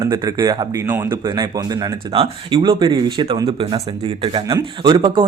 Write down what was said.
நடந்துட்டு இருக்கு அப்படின்னு வந்து பார்த்தீங்கன்னா இப்போ வந்து நினைச்சுதான் இவ்வளோ பெரிய விஷயத்தை வந்து பார்த்தீங்கன்னா செஞ்சுக்கிட்டு இருக்காங்க. ஒரு பக்கம்.